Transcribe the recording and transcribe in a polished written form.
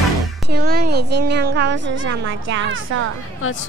请问你今天 cos 什么角色？我。